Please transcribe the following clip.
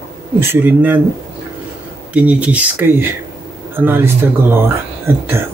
Сүрүннээн генетическэй анализтарга олоҕуран эттэ.